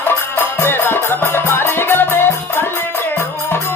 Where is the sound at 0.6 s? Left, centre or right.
Left.